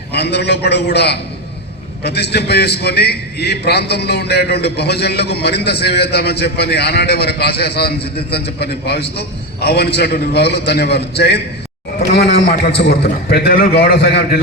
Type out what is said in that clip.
మనందరిలో కూడా ప్రతిష్ఠింపజేసుకొని ఈ ప్రాంతంలో ఉండేటువంటి బహుజనులకు మరింత సేవ చేద్దామని చెప్పని ఆనాడే వారికి ఆశయ సాధన సిద్ధిస్తామని చెప్పని భావిస్తూ ఆహ్వానించినటువంటి నిర్వాహకులు ధన్యవాదాలు. జై హింద్. పునమన మాట్లాడుతూ కోరుతున్నాం. పెద్దలు గౌడ సంఘం జిల్లా.